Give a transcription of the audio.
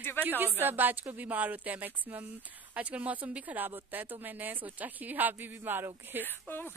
क्योंकि सब आजकल बीमार होते हैं मैक्सिमम, आजकल मौसम भी खराब होता है, तो मैंने सोचा कि आप भी बीमार हो गए।